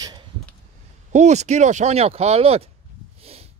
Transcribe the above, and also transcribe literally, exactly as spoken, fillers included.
húsz kilós anyag, hallod?